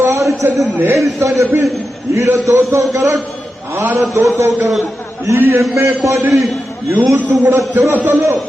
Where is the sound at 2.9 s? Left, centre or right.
Right.